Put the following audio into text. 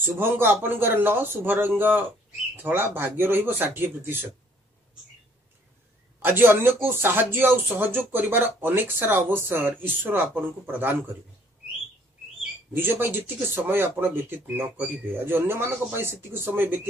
ଶୁଭ ଅଙ୍କ ଆପଣଙ୍କର 9, ଶୁଭ ରଙ୍ଗ ଧଳା, ଭାଗ୍ୟ ରହିବ 60%। ଆଜି ଅନ୍ୟକୁ ସାହାଯ୍ୟ ଆଉ ସହଯୋଗ କରିବାର ଅନେକ ସାରା ଅବସର ଈଶ୍ୱର ଆପଣଙ୍କୁ ପ୍ରଦାନ କରିବେ। ନିଜ ପାଇଁ ଯେତିକି ସମୟ ଆପଣ ବ୍ୟତୀତ ନ କରିବେ, ଆଜି ଅନ୍ୟମାନଙ୍କ ପାଇଁ ସେତିକି ସମୟ ବ୍ୟତୀତ।